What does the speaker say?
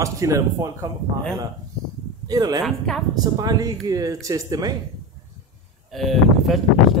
Roskilde, eller hvor folk kommer fra, eller et eller andet. Kaffe, kaffe. Så bare lige teste dem af. Det første.